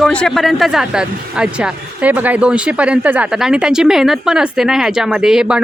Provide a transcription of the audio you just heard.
200पर्यंत जातात. अच्छा, तर हे बघा, हे 200पर्यंत जातात आणि त्यांची मेहनत पण असते ना ह्याच्यामध्ये हे.